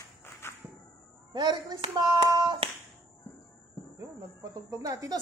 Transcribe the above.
Merry Christmas! Yun, nagpatugtog na. Tita.